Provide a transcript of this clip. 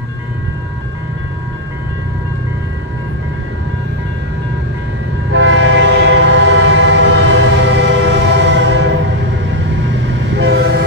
(no speech)